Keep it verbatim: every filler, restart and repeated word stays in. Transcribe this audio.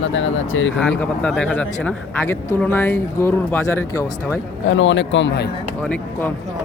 দেখা যাচ্ছে এরকম। হালকা পাতলা দেখা যাচ্ছে না। আগের তুলনায় গরুর বাজারের কি অবস্থা ভাই? কেন অনেক কম ভাই। অনেক কম।